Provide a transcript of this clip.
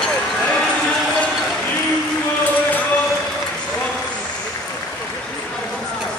Ladies and gentlemen, new world record.